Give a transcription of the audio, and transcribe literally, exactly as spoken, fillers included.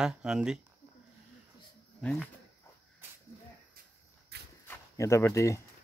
नन्दी है। यतापट्टि।